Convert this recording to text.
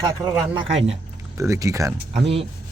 কাঁকড়া রান্না খাই না। তাহলে কি খান? আমি।